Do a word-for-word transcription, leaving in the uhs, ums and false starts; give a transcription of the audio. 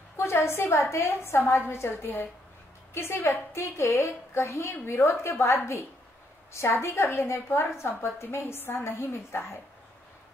कुछ ऐसी बातें समाज में चलती है। किसी व्यक्ति के कहीं विरोध के बाद भी शादी कर लेने पर संपत्ति में हिस्सा नहीं मिलता है।